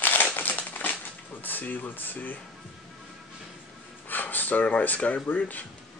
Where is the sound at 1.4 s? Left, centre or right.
Left.